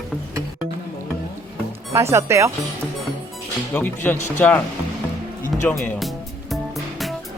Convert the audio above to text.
맛이 어때요? 여기 피자는 진짜 인정해요.